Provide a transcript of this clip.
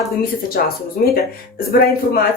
До місяця часу, розумієте? Збирає інформацію.